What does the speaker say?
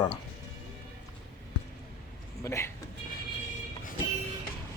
ಬನ್ನಿ.